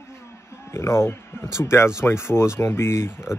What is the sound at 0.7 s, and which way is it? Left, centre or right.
Speech, left.